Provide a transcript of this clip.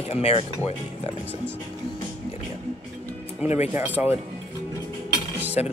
America oily, if that makes sense. Yeah. I'm gonna rate that a solid 7.